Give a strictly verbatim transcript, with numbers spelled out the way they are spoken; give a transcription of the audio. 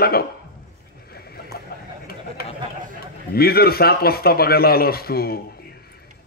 का? मी जर सात वाजता बघायला आलो असतो.